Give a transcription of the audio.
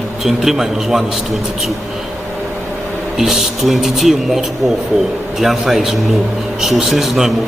23 minus 1 is 22. Is 22 a multiple of 4? The answer is no. So since it's not a multiple